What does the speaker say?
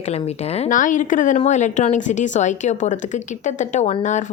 கிளம்பிட்டேன். நான் இருக்கிறது என்னமோ electronic city. So IKEA போகிறதுக்கு கிட்டத்தட்ட 1 hour.